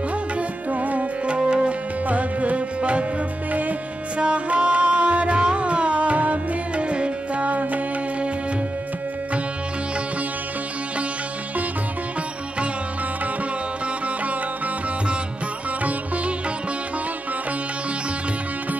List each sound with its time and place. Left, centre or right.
0.4 s music: right
2.0 s music: right
4.2 s music: right